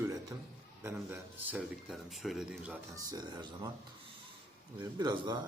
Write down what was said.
Üretim. Benim de sevdiklerim, söylediğim zaten size de her zaman. Biraz daha.